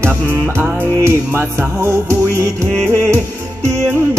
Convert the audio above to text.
Gặp ai mà sao vui thế, tiếng.